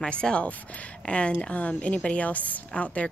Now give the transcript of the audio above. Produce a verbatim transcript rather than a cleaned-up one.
Myself, and um, anybody else out there.